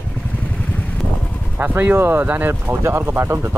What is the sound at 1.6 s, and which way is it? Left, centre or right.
Speech, right.